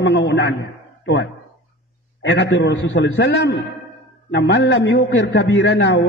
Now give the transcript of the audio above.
Manga onaan iyan. Oway. Aya katharo o Rasul sallallahu alaihi wasallam na, "Man lam yuqir kabirana wa